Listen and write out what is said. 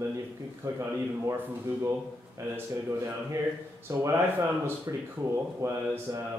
Then you can click on even more from Google, and it's going to go down here. So what I found was pretty cool was